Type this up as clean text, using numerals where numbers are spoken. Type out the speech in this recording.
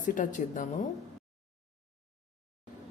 Touch ఇద్దాము.